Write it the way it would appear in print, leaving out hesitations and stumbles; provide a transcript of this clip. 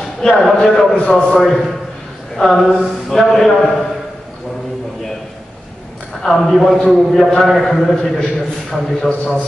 Yeah, not yet open source, sorry. No, we are. What do you mean not yet? We are planning a community edition. It's currently closed source.